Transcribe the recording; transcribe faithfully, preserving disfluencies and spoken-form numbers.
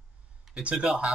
It took out half.